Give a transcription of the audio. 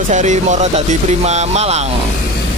Seri Morodadi Prima Malang.